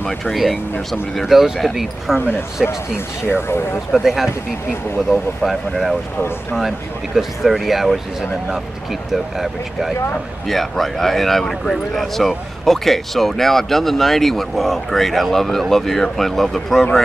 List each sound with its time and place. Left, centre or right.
0.2 s speech: centre
3.9 s speech: centre
7.2 s speech: centre